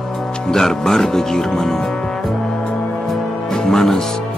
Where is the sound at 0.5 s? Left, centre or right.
Centre.